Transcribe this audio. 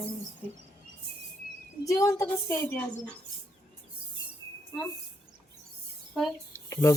नुसती. जिवंत कसं काय ते अजून? हा काय? तुला.